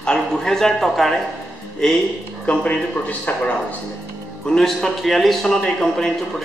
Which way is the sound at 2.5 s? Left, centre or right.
Centre.